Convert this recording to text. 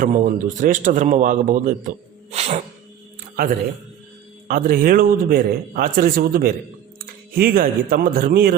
ಧರ್ಮವೊಂದು ಶ್ರೇಷ್ಠ ಧರ್ಮವಾಗಬಹುದಿತ್ತು. ಆದರೆ ಹೇಳುವುದು ಬೇರೆ, ಆಚರಿಸುವುದು ಬೇರೆ. ಹೀಗಾಗಿ ತಮ್ಮ ಧರ್ಮೀಯರ.